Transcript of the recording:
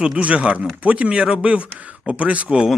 Дуже гарно. Потім я робив, оприскував.